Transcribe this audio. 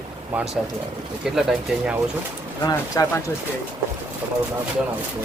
માણસાથી આવો છો. કેટલા ટાઈમથી અહીંયા આવો છો? ઘણા 4-5 વર્ષથી આવી. તમારું નામ જણાવશો?